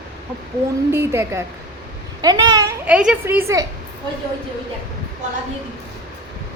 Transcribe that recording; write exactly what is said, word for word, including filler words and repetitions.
ও পণ্ডিত এক এক। এনে এই যে ফ্রিজে। ওই যে ওই যে ওই দেখো, কলা দিয়ে দিচ্ছি।